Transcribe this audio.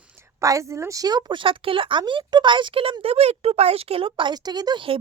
পায়েস দিলাম, সেও প্রসাদ খেলো। আমি একটু পায়েস খেলাম, দেবো একটু পায়েস খেলো। পায়েসটা কিন্তু হেভি।